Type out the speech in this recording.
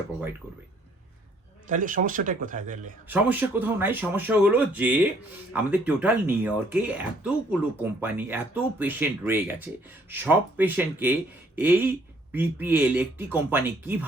Provide করবে। তাহলে সমস্যাটা কোথায় তাহলে? সমস্যা কোথাও নাই। সমস্যা হলো যে আমাদের টোটাল নিউ ইয়র্কে এতগুলো কোম্পানি, এত পেশেন্ট রয়ে গেছে, সব পেশেন্টকে এই পিপিএল একটি কোম্পানি কিভাবে